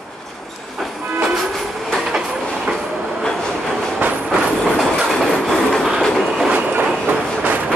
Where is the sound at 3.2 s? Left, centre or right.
Centre.